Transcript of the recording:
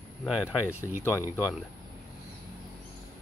那它也是一段一段的。